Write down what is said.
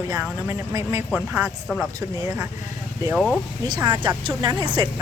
ยาวๆนะไม่ควรพลาดสำหรับชุดนี้นะคะ เดี๋ยวนิชาจัดชุดนั้นให้เสร็จ